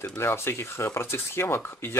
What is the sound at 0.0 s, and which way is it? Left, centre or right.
Speech, left.